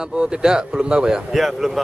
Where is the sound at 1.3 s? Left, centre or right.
Centre.